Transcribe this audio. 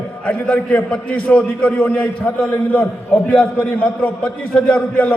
આજની તારીખે 2500 દીકરીઓ ન્યાય છાત્રાલયની અંદર અભ્યાસ કરી માત્ર 25,000 રૂપિયા.